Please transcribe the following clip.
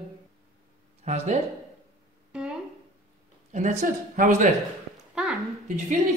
How's that? Mm. And that's it. How was that? Fun. Did you feel anything?